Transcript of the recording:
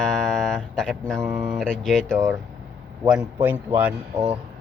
Takip ng radiator, 1.1 o.